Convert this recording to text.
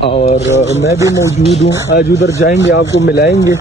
और मैं भी मौजूद हूँ। आज उधर जाएंगे, आपको मिलाएंगे।